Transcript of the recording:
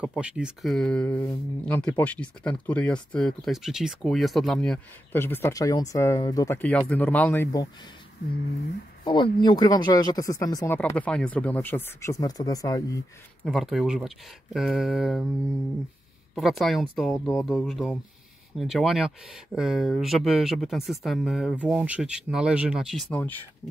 Poślizg, antypoślizg, ten, który jest tutaj z przycisku. Jest to dla mnie też wystarczające do takiej jazdy normalnej, bo nie ukrywam, że te systemy są naprawdę fajnie zrobione przez Mercedesa i warto je używać. Powracając już do działania, żeby ten system włączyć, należy nacisnąć.